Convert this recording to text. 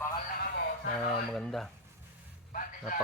Na maganda.